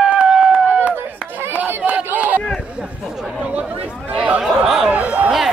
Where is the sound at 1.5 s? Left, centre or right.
Right.